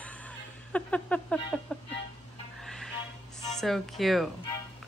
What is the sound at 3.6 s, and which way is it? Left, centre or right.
Speech, centre.